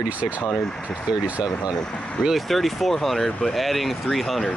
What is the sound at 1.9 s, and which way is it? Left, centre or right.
Speech, left.